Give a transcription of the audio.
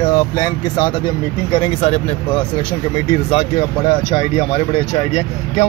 Plan के साथ अभी हम मीटिंग करेंगे सारे अपने सिलेक्शन कमेटी। रज़ाक के बड़ा अच्छा आइडिया, हमारे बड़े अच्छे आइडिया। क्या।